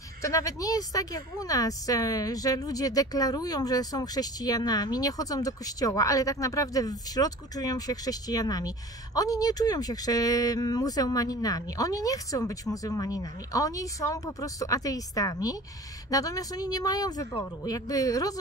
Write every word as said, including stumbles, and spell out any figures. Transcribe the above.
To nawet nie jest tak jak u nas, e, że ludzie deklarują, że są chrześcijanami, nie chodzą do kościoła, ale tak naprawdę w środku czują się chrześcijanami. Oni nie czują się muzułmaninami, oni nie chcą być muzułmaninami, oni są po prostu ateistami, natomiast oni nie mają wyboru. Jakby rodzą